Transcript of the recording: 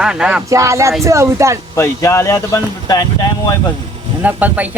ના. પૈસા આલ્યા જ છે ઉતાર. પૈસા આલ્યા તો પણ time to time હોય પછી. એના પર પૈસા.